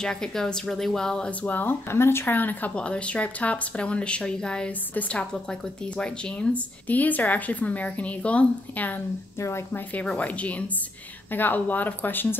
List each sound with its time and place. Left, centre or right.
0.0 s speech: centre
10.0 s speech: centre